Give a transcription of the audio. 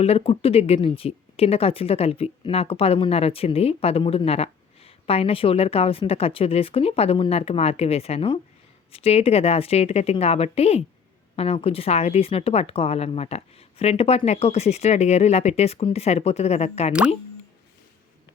Shoulder కుట్టు దగ్గర నుంచి కింద ఖర్చులతో కలిపి నాకు 13.5 వచ్చింది. 13.5 పైన షోల్డర్ కావాల్సినంత ఖర్చు వదిలేసుకుని 13.5కి మార్కే వేశాను. స్ట్రేట్ కదా, స్ట్రేట్ కటింగ్ కాబట్టి మనం కొంచెం సాగదీసినట్టు పట్టుకోవాలన్నమాట. Front part neck ఒక సిస్టర్ అడిగారు, ఇలా పెట్టేసుకుంటే సరిపోతుంది కదా కానీ.